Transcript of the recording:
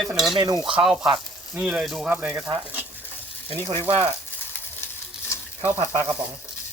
เสนอเมนูข้าวผัดนี่เลยดูครับในกระทะ อันนี้เขาเรียกว่า ข้าวผัดปลากระป๋อง